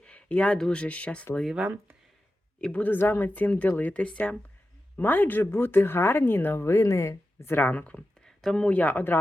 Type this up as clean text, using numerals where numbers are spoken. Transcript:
Я дуже щаслива і буду з вами цим ділитися. Мають же бути гарні новини зранку. Тому я одразу.